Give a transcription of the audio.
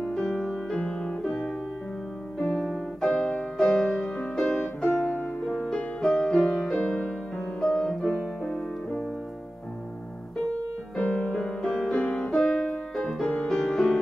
(no speech)